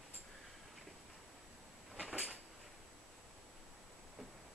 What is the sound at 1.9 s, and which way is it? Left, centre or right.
Cupboard open or close, right.